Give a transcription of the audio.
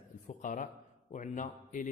الفقراء، وعندنا.